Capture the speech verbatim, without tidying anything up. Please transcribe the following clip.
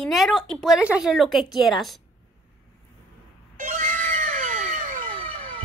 Dinero y puedes hacer lo que quieras.